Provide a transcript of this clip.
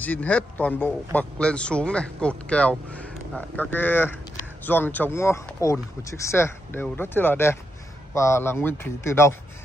Zin hết toàn bộ bậc lên xuống này, cột kèo, các cái gioăng chống ồn của chiếc xe đều rất là đẹp và là nguyên thủy từ đầu.